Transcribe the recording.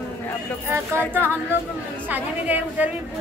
आप लोग? कल तो हम लोग शादी में गए, उधर भी।